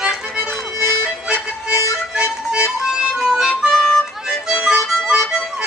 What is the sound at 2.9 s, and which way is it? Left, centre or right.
Music, centre.